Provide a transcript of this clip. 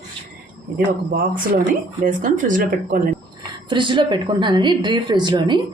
ఇది ఒక బాక్స్లోని వేసుకొని ఫ్రిడ్జ్లో పెట్టుకోవాలండి. ఫ్రిడ్జ్లో పెట్టుకుంటున్నానండి, డీప్ ఫ్రిడ్జ్లోని.